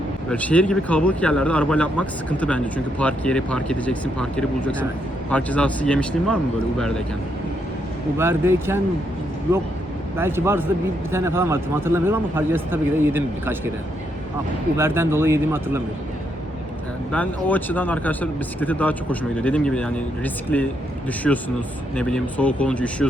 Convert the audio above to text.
Böyle şehir gibi kalabalık yerlerde arabayla yapmak sıkıntı bence. Çünkü park yeri park edeceksin, park yeri bulacaksın. Evet. Park cezası yemişliğin var mı böyle Uber'deyken? Uber'deyken yok. Belki varsa da bir tane falan var. Tam hatırlamıyorum ama park cezası tabii ki de yedim birkaç kere. Ama Uber'den dolayı yediğimi hatırlamıyorum. Yani ben o açıdan arkadaşlar bisiklete daha çok hoşuma gidiyor. Dediğim gibi yani riskli düşüyorsunuz, ne bileyim soğuk olunca üşüyorsunuz.